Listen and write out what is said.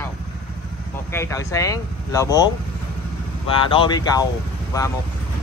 Một cây trợ sáng L4 và đôi bi cầu và một.